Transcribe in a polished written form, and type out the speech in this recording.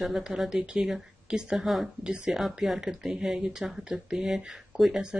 ताला देखिएगा किस तरह जिससे आप प्यार करते हैं या चाहत रखते हैं, कोई ऐसा।